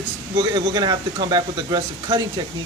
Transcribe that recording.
We're going to have to come back with aggressive cutting technique.